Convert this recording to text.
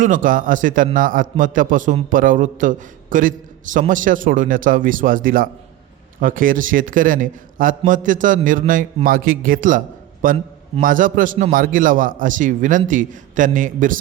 नका असे त्यांना आत्महत्यापासून परावृत्त करीत समस्या सोडवण्याचा विश्वास दिला. अखेर शेतकऱ्याने आत्महत्येचा निर्णय मागे घेतला, पण माझा प्रश्न मार्गी लावा अशी विनंती त्यांनी बिरसा.